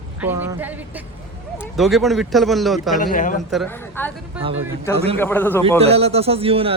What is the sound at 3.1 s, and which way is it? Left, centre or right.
Speech, left.